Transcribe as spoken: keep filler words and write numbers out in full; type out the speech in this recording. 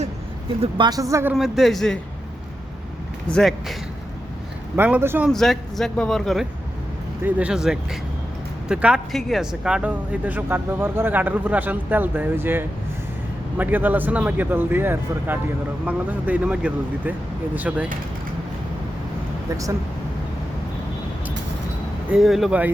কিন্তু বাঁশের জায়গার মধ্যে এই যে জ্যাক, বাংলাদেশে জ্যাক জ্যাক ব্যবহার করে, তো এই দেশে জ্যাক। তো কাঠ ঠিকই আছে, কাঠও এই দেশেও কাঠ ব্যবহার করে। কাঠের উপরে আসলে তেল দেয়, ওই যে মাটিয়া তেল আছে না, মাটিয়া তেল দিয়ে এরপরে কাঠ ইয়ে করে। বাংলাদেশে দেয় না মাটিয়া তেল দিতে, এই দেশে দেয়। দেখছেন, এই হইলো ভাই।